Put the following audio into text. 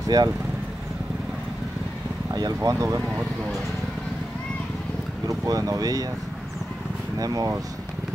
Real. Ahí al fondo vemos otro grupo de novillas. Tenemos.